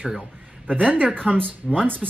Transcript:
But then there comes one specific